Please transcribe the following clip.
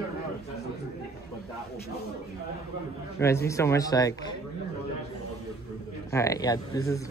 Reminds me so much like, all right, yeah, this is